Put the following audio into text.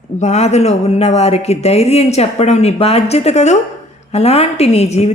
బాధలో ఉన్నవారికి ధైర్యం చెప్పడం నీ బాధ్యత కదూ. అలాంటి నీ జీవితం.